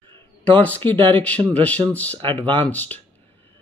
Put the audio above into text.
Torsky direction, Russians advanced.